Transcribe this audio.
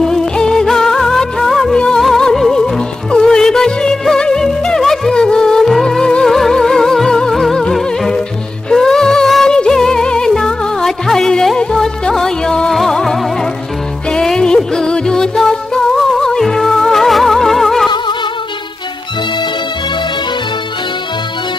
애가 타면 울고 싶은 내 가슴을 언제나 달래줬어요. 땡끝 웃었어요.